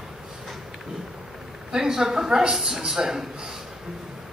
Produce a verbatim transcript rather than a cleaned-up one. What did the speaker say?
Things have progressed since then.